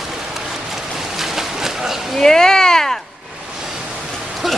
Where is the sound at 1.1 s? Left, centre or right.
Centre.